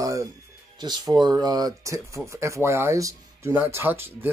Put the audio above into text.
Just for FYIs, do not touch this.